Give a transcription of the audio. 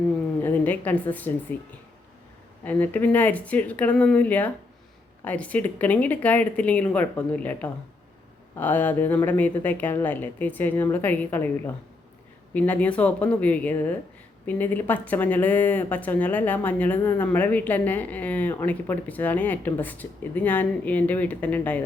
അതിൻ്റെ കൺസിസ്റ്റൻസി. എന്നിട്ട് പിന്നെ അരിച്ചെടുക്കണമെന്നൊന്നുമില്ല. അരിച്ചെടുക്കണമെങ്കിൽ എടുക്കാം, എടുത്തില്ലെങ്കിലും കുഴപ്പമൊന്നുമില്ല കേട്ടോ. അത് നമ്മുടെ മേത്ത് തേക്കാനുള്ളതല്ലേ, തേച്ച് കഴിഞ്ഞാൽ നമ്മൾ കഴുകി കളയുമല്ലോ. പിന്നെ അധികം സോപ്പൊന്നും ഉപയോഗിക്കരുത്. പിന്നെ ഇതിൽ പച്ചമഞ്ഞളല്ല, മഞ്ഞൾ നമ്മുടെ വീട്ടിൽ തന്നെ ഉണക്കി പൊടിപ്പിച്ചതാണ് ഏറ്റവും ബെസ്റ്റ്. ഇത് ഞാൻ എൻ്റെ വീട്ടിൽ തന്നെ ഉണ്ടായതാണ്.